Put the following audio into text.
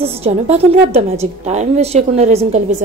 Janu back on Wrap the Magic. Time waste చేయకుండా resin కలిపేసాను.